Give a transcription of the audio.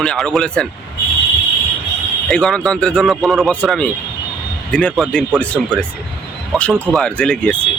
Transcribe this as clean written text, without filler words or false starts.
উনি আরও বলেছেন, এই গণতন্ত্রের জন্য 15 বছর আমি দিনের পর দিন পরিশ্রম করেছি, অসংখ্যবার জেলে গিয়েছি।